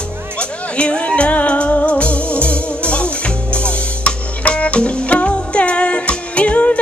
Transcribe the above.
You know. More than you.